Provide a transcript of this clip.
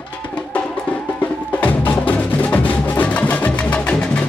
(no speech)